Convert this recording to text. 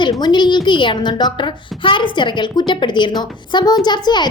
മുന്നിൽ നിൽക്കുകയാണെന്നും ഡോക്ടർ ഹാരിസ് ചിറക്കൽ കുറ്റപ്പെടുത്തിയിരുന്നു. സംഭവം ചർച്ചയായ.